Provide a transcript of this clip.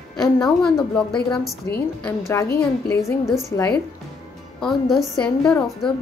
And now on the block diagram screen, I am dragging and placing this slide on the center of the